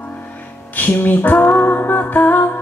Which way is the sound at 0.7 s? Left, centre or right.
Left.